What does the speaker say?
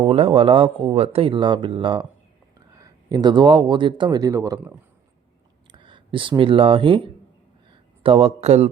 வலா குவத்த இல்லா பில்லா. இந்த துவா ஓதிட்டு தான் வெளியில் வரணும். பிஸ்மில்லாஹி தவக்கல்.